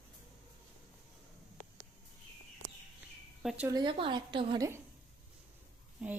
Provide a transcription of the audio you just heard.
এবার চলে যাবো আর একটা ঘরে। এই।